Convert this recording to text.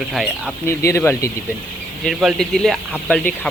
খায়, আপনি 1.5 বালতি দিবেন। 1.5 বালতি দিলে হাফ বালতি।